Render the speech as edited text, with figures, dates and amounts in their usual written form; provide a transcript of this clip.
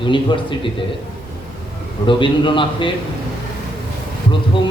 ইউনিভার্সিটিতে রবীন্দ্রনাথের প্রথম।